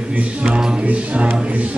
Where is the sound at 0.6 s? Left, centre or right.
Centre.